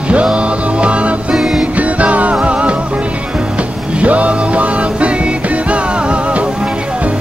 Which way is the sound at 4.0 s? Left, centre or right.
Right.